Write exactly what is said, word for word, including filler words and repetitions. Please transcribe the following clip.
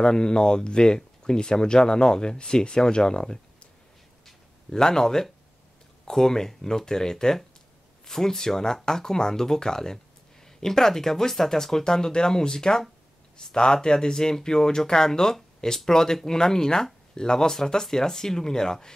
Alla nove, quindi siamo già alla nove. Sì, siamo già alla nove. La nove, come noterete, funziona a comando vocale. In pratica voi state ascoltando della musica, state ad esempio giocando, esplode una mina, la vostra tastiera si illuminerà.